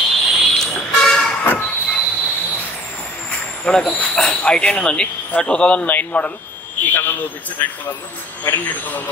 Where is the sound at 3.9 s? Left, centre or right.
Left.